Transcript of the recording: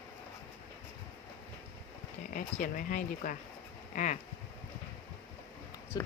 เดี๋ยวแอดเขียนไว้ให้ดีกว่า สุด